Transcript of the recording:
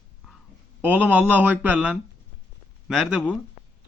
Oğlum Allahu Ekber lan. Nerede bu?